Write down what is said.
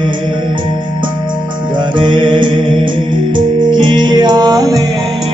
গানে কি আনে।